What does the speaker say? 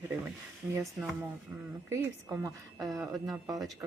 Гривень. В м'ясному київському одна паличка.